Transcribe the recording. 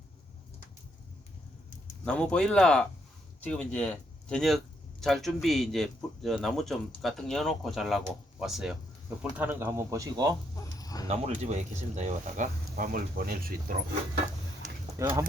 나무 보일러 지금 이제 저녁 잘 준비 이제 나무 좀 같은 거 여놓고 잘라고 왔어요. 불 타는 거 한번 보시고 나무를 집어 넣겠습니다. 여기다가 밤을 보낼 수 있도록. 한번.